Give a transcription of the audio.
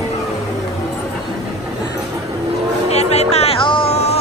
เพชร bye bye โอ